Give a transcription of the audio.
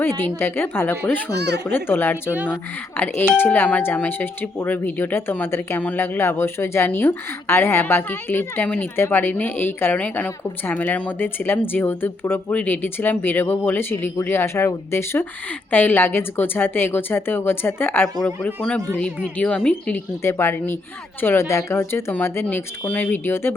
এই দিনটাকে ভালো করে সুন্দর করে তোলার জন্য। আর এই ছিল আমার জামাই ষষ্ঠীর পুরো ভিডিওটা। তোমাদের কেমন লাগলো অবশ্যই জানিও। আর হ্যাঁ, বাকি ক্লিপটা আমি নিতে পারিনি এই কারণে, কারণ খুব ঝামেলার মধ্যে ছিলাম, যেহেতু পুরোপুরি রেডি ছিলাম বেরোবো বলে শিলিগুড়ি আসার উদ্দেশ্য, তাই লাগেজ গোছাতে এ গোছাতে ও গোছাতে আর পুরোপুরি কোনো ভিডিও আমি ক্লিক নিতে পারিনি। চলো, দেখা হচ্ছে তোমাদের নেক্সট কোনো ভিডিওতে।